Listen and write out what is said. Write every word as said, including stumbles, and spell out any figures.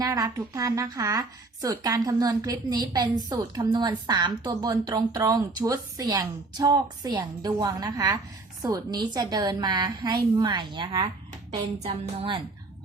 น่ารักทุกท่านนะคะ สูตรการคำนวณคลิปนี้เป็นสูตรคำนวณ สาม ตัวบนตรงๆ ชุดเสี่ยงโชคเสี่ยงดวงนะคะ สูตรนี้จะเดินมาให้ใหม่นะคะ เป็นจำนวน